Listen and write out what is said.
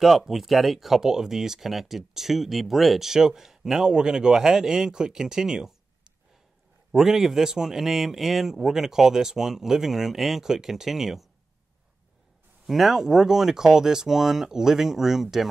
Up, we've got a couple of these connected to the bridge. So now we're going to go ahead and click continue. We're going to give this one a name, and we're going to call this one living room and click continue. Now we're going to call this one living room dimmer.